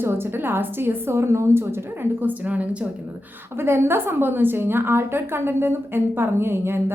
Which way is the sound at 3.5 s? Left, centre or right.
Right.